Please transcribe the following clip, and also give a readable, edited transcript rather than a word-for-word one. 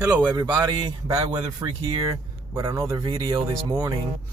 Hello everybody, Bad Weather Freak here with another video this morning.